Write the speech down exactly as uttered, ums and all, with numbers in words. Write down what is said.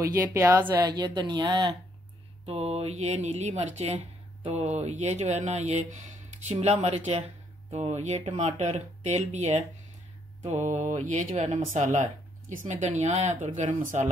ये प्याज है, ये धनिया है, तो ये नीली मिर्चें, तो ये जो है ना ये शिमला मिर्च है, तो ये टमाटर, तेल भी है, तो ये जो है ना मसाला है, इसमें धनिया है तो गरम मसाला।